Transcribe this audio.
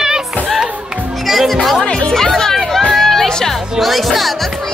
You guys didn't ask me too. Alicia. Alicia, that's for you.